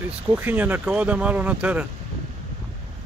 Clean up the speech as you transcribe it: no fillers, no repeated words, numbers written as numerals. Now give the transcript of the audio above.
Iz kuhinje neka ode malo na teren.